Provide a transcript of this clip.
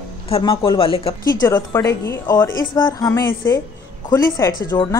Thermocol वाले cup की ज़रूरत पड़ेगी और इस बार हमें इसे खुली साइड से जोड़ना।